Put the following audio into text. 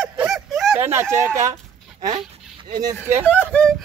Tena cheka. Eh? Nisikie.